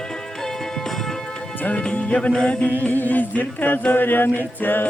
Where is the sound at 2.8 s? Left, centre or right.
Left.